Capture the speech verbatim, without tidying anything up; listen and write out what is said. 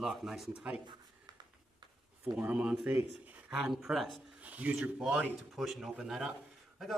Lock nice and tight. Forearm on face, hand press. Use your body to push and open that up. I got